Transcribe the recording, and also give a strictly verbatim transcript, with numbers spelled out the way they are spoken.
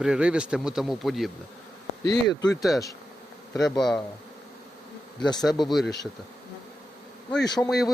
Приривістим і тому подібне. І тут теж треба для себе вирішити. Ну і що ми і.